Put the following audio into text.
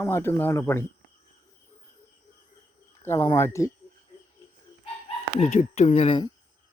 മാറ്റുന്നതാണ് പണി. കള മാറ്റി ഇതിന് ചുറ്റും ഇങ്ങനെ.